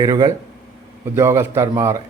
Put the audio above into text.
പേരുകൾ, ഉദ്യോഗസ്ഥന്മാർ.